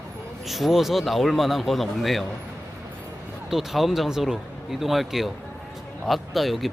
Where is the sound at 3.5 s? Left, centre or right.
Centre.